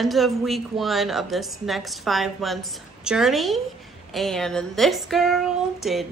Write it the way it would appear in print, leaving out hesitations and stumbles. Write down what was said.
End of week 1 of this next 5 months journey, and this girl did